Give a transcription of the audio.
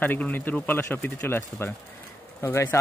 শাড়িগুলো নিতে রূপালা শপিতে চলে আসতে পারেন। তো গাইস।